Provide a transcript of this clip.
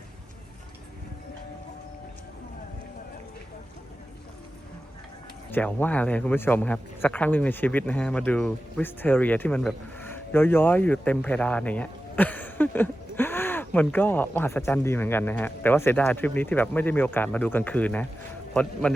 แจ๋วมากเลยคุณผู้ชมครับ สักครั้งหนึ่งในชีวิตนะฮะ มาดูวิสเทเรียที่มันแบบ ย้อยๆ อยู่เต็มเพดานอย่างเงี้ย มันก็มหัศจรรย์ดีเหมือนกันนะฮะ แต่ว่าเสียดายทริปนี้ที่แบบไม่ได้มีโอกาสมาดูกลางคืนนะ เพราะมัน